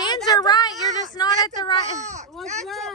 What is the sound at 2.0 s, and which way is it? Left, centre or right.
Speech, right.